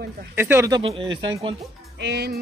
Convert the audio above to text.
¿Este ahorita está en cuánto? En